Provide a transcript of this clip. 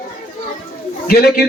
गेले की।